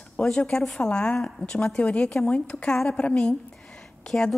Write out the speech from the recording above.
Hoje eu quero falar de uma teoria que é muito cara para mim, que é do